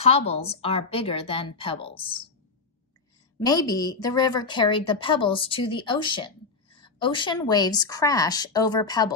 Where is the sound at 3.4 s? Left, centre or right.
Centre.